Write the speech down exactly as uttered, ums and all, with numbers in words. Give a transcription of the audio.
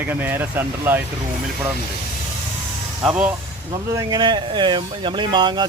ഒക്കെ നേരെ സെൻട്രലായിട്ട് റൂമിൽ ഇവിടെ ഉണ്ട്. അപ്പോൾ നമ്മൾ ഇങ്ങനെ നമ്മൾ ഈ മാങ്ങ.